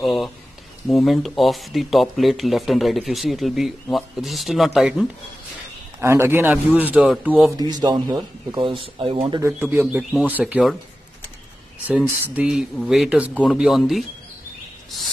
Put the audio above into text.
movement of the top plate left and right. If you see, it will be, this is still not tightened. And again, I've used two of these down here because I wanted it to be a bit more secured, since the weight is going to be on the